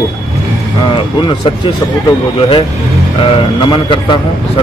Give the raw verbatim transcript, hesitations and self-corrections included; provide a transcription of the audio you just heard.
उन सच्चे सपूतों को जो है नमन करता हूँ।